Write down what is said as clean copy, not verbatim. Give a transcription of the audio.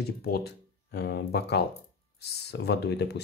Под бокал с водой, допустим.